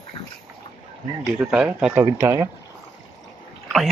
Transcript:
Ayan, dito tayo, tatawid tayo.